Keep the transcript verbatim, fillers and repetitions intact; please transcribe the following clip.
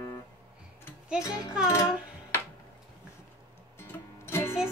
This is called, this is